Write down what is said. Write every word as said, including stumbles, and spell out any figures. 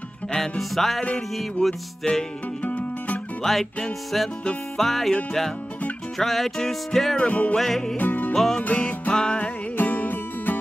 And decided he would stay. Lightning sent the fire down to try to scare him away. Longleaf pine.